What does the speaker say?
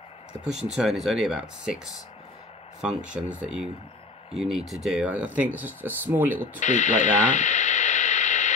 The push and turn is only about 6 functions that you need to do. I think it's just a small little tweak like that.